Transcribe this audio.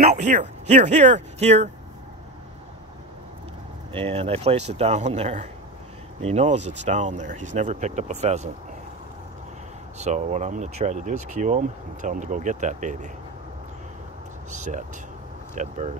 No, here, here, here, here. And I place it down there. He knows it's down there. He's never picked up a pheasant. So what I'm going to try to do is cue him and tell him to go get that baby. Sit. Dead bird.